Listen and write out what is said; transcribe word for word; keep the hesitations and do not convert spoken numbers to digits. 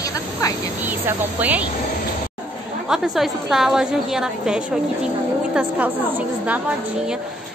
Da Concórdia. Isso, acompanha aí. Ó, pessoal, estamos na loja Rihanna Fashion. Aqui tem muitas calças jeans da modinha.